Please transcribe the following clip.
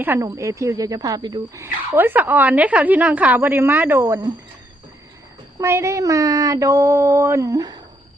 ค่ะหนุ่มเอพิวเดี๋ยวจะพาไปดู โอ้ยสะอ่อนเนี่ยค่ะพี่น้องค่ะบริมาโดน ไม่ได้มาโดน